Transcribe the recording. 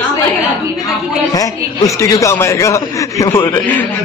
है उसके क्यों काम आएगा? बोल रहे।